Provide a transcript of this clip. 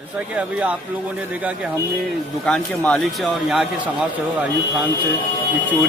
जैसा कि अभी आप लोगों ने देखा कि हमने दुकान के मालिक से और यहाँ के समाज सेवक अयूब खान से ये चोरी।